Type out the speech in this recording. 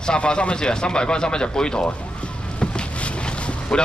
300上面写300块，上面写龟头。有。